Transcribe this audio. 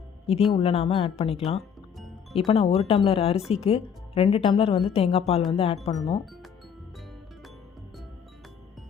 இதையும் உள்ளே நாம் ஆட் பண்ணிக்கலாம். இப்போ நான் ஒரு டம்ளர் அரிசிக்கு 2 டம்ளர் வந்து தேங்காய் பால் வந்து ஆட் பண்ணணும்.